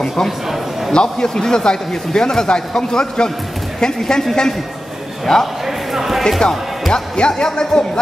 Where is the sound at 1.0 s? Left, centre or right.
Centre.